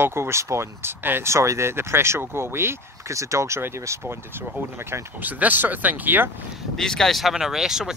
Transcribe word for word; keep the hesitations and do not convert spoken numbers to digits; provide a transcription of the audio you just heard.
Will respond. Uh, sorry, the, the pressure will go away because the dog's already responded, so we're holding them accountable. So this sort of thing here, these guys having a wrestle with